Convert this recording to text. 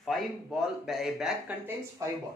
5 ball, a bag contains 5 balls.